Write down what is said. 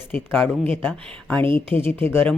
व्यवस्थित काढून घेता आणि इथे जिथे गरम.